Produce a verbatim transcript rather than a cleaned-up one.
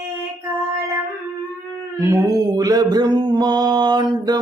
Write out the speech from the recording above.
காலம். மூல பிரம்மாண்டம்.